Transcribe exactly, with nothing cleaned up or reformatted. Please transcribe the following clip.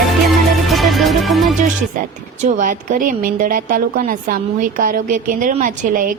અમારા રિપોર્ટર ગૌરવકુમાર જોશી સાથે. જો વાત કરીએ, મેંદરડા તાલુકાના સામૂહિક આરોગ્ય કેન્દ્રમાં છેલ્લા એક